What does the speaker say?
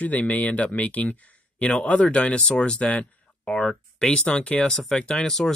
They may end up making, you know, other dinosaurs that are based on Chaos Effect dinosaurs.